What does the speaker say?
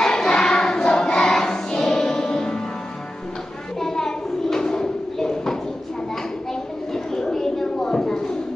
Clouds of the sea. Stella and Stephen looked at each other, then continued through the water.